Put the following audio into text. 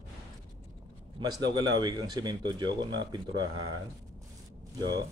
Mas daw galawig ang semento, Jo, kung mapinturahan. Jo.